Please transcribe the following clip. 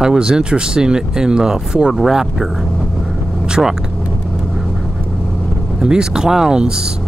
I was interested in the Ford Raptor truck. And these clowns